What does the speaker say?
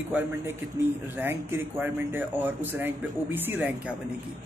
Requirement है, कितनी rank की रिक्वायरमेंट है और उस रैंक पे OBC rank क्या बनेगी।